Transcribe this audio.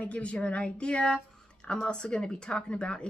It gives you an idea. I'm also going to be talking about